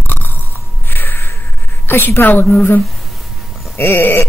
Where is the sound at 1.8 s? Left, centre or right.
Left.